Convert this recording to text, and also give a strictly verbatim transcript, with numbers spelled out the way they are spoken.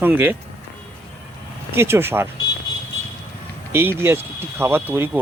সঙ্গে কেঁচো সার, এই দিয়ে আজকে একটি খাবার তৈরি।